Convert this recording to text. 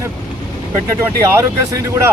పెట్టినటువంటి ఆరోగ్యశ్రీని కూడా.